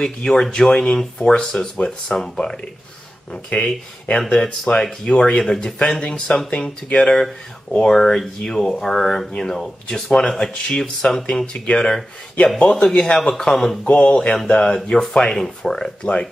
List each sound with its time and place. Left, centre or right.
0.0 s speech: centre
3.5 s speech: left
4.3 s speech: centre
12.5 s speech: left; by 13.7 s centre
13.8 s speech: left